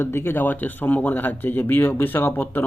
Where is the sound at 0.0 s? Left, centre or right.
Left.